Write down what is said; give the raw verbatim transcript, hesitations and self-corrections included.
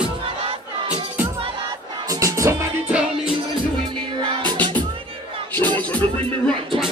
Somebody tell me you ain't doing me right. She wasn't doing me right.